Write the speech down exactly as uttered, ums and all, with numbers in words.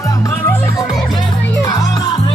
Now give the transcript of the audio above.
Las manos y con los pies. Ahora.